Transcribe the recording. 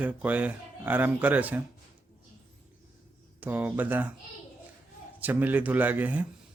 કોઈ આરામ કરે છે. તો બધા જમી લીધું લાગે છે.